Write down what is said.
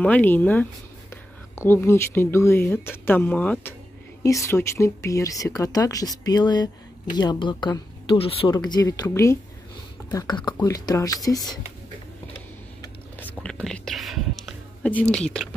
Малина, клубничный дуэт, томат и сочный персик, а также спелое яблоко. Тоже 49 рублей. Так, а какой литраж здесь? Сколько литров? 1 литр.